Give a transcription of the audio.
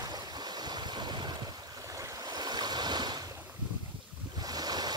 (no speech)